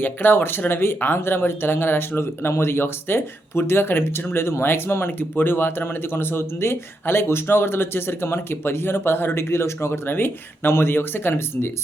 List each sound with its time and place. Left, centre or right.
0.0 s speech: left